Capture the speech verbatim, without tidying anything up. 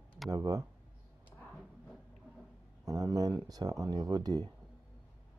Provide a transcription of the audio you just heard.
Là-bas. On amène ça au niveau des.